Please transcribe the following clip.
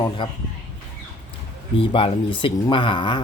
อนครับ มีบารมีสิงห์มหา